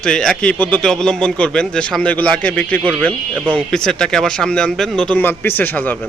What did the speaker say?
একই পদ্ধতি অবলম্বন করবেন যে সামনেগুলো আগে বিক্রি করবেন এবং পিছেরটাকে আবার সামনে আনবেন, নতুন মাল পিছে সাজাবেন।